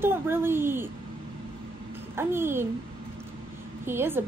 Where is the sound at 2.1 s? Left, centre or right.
Centre.